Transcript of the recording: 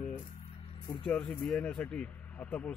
पुढच्या वर्षी बियाण्यासाठी आतापासून.